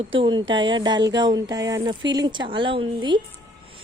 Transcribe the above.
ఉంటాయా, డల్గా ఉంటాయా అన్న ఫీలింగ్ చాలా ఉంది.